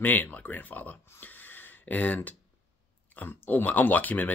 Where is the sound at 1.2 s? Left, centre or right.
Left.